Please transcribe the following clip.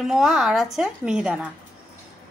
মোয়া আর আছে মিহিদানা।